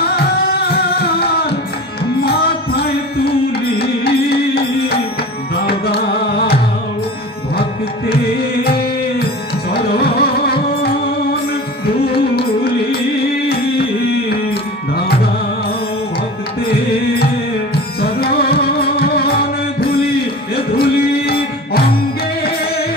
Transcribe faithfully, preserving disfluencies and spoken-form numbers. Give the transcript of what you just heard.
মাথায় তুলি, দাও দাও ভক্তে চরণ ধুলি, দাও দাও ভক্তে চরণ ধুলি, এ ধুলি অঙ্গে।